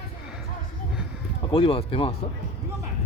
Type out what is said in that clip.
아까 어디 맞았어? 배 맞았어?